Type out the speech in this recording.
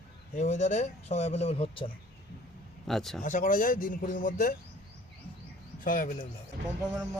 এই ওয়েদারে সব অ্যাভেলেবেল হচ্ছে না। আচ্ছা। আশা করা যায় দিন 20-র মধ্যে সব অ্যাভেলেবেল হবে। কম কমের।